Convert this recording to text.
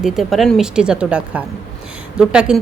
দিতে পারেন, মিষ্টি যতটা খান। দুধটা কিন্তু।